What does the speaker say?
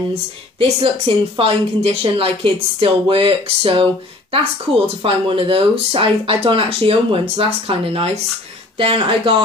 This looks in fine condition, like it still works, so that's cool to find one of those. I don't actually own one, so that's kind of nice. Then I got